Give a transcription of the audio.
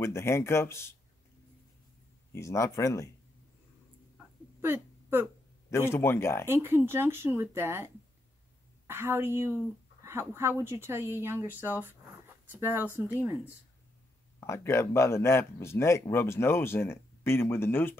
With the handcuffs, he's not friendly. But there was the one guy. In conjunction with that, how would you tell your younger self to battle some demons? I'd grab him by the nape of his neck, rub his nose in it, beat him with a newspaper.